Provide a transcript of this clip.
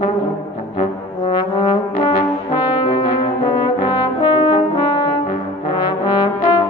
(no speech)